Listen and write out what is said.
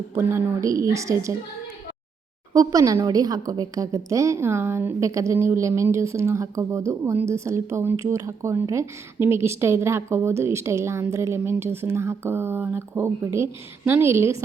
ಉಪ್ಪನ್ನು ನೋಡಿ ಈ ಸ್ಟೇಜಲ್ಲಿ ಉಪ್ಪನ್ನು ನೋಡಿ ಹಾಕ್ಕೋಬೇಕಾಗುತ್ತೆ. ಬೇಕಾದರೆ ನೀವು ಲೆಮನ್ ಜ್ಯೂಸನ್ನು ಹಾಕ್ಕೋಬೋದು. ಒಂದು ಸ್ವಲ್ಪ ಒಂಚೂರು ಹಾಕ್ಕೊಂಡ್ರೆ ನಿಮಗೆ ಇಷ್ಟ ಇದ್ದರೆ ಹಾಕ್ಕೋಬೋದು, ಇಷ್ಟ ಇಲ್ಲ ಅಂದರೆ ಲೆಮನ್ ಜ್ಯೂಸನ್ನು ಹಾಕೋಣಕ್ಕೆ ಹೋಗಬೇಡಿ. ನಾನು ಇಲ್ಲಿ.